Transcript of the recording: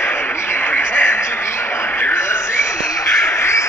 And we can pretend to be under the sea.